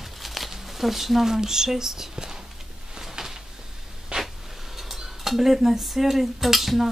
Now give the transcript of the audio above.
Толщина 0,6. Бледно-серый, толщина.